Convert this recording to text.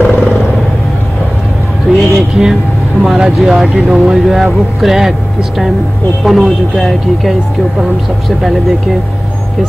तो ये देखें हमारा JRT dongle जो है वो क्रैक इस टाइम ओपन हो चुका है, ठीक है। इसके ऊपर हम सबसे पहले देखें कि